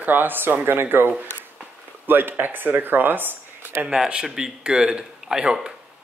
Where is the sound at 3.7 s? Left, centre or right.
Right.